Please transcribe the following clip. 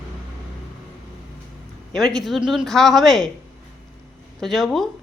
এবার কি তুতুন টুতুন খাওয়া হবে তো বাবু?